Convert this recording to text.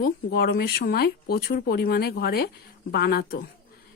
গরমের সময় প্রচুর পরিমাণে ঘরে বানাতো।